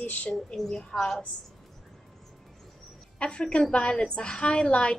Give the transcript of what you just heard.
In your house. African violets are high light.